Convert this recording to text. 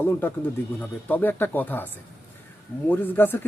ফলনটা কিন্তু দ্বিগুণ হবে। তবে একটা কথা আছে, মরিচ গাছের।